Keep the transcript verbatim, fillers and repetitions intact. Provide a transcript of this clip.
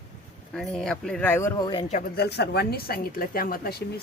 आणि आपले ड्रायव्हर भाऊ यांच्याबद्दल सर्वांनीच सांगितलं, त्या मताशी मी.